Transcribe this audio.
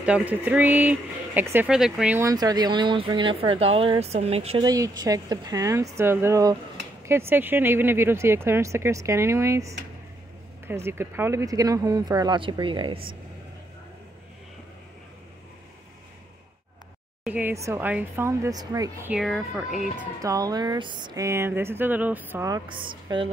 Down to $3, except for the green ones are the only ones ringing up for $1. So make sure that you check the pants, the little kids section, even if you don't see a clearance sticker, scan anyways, because you could probably be taking them home for a lot cheaper, you guys. Okay, so I found this right here for $8, and this is the little socks for the